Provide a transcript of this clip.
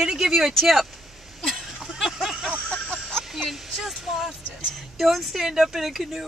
Gonna give you a tip. You just lost it. Don't stand up in a canoe.